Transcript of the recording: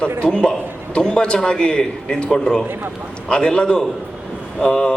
ತುಂಬ ತುಂಬ ಚೆನ್ನಾಗಿ ನಿಂತ್ಕೊಂಡ್ರು. ಅದೆಲ್ಲದು.